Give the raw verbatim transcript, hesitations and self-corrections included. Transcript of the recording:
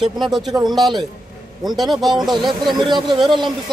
చెప్పినట్టు వచ్చి ఇక్కడ ఉండాలి, ఉంటేనే బాగుంటుంది. లేకపోతే మీరు కాకపోతే వేరే వాళ్ళు పంపిస్తారు.